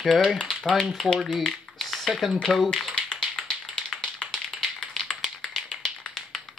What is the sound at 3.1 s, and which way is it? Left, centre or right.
Tap, centre.